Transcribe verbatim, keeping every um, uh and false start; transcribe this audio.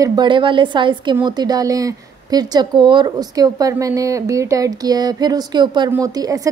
फिर बड़े वाले साइज़ के मोती डाले हैं, फिर चकोर उसके ऊपर मैंने बीट ऐड किया है, फिर उसके ऊपर मोती, ऐसे।